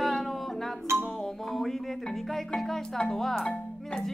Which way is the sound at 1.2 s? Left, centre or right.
Centre.